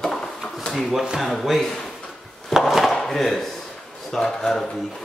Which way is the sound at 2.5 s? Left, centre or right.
Centre.